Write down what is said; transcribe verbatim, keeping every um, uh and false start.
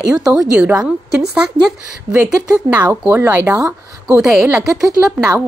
Yếu tố dự đoán chính xác nhất về kích thước não của loài đó, cụ thể là kích thước lớp não.